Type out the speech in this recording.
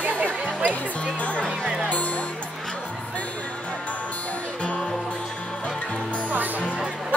Way too deep for me right now.